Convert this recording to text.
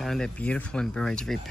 Found a beautiful embroidery.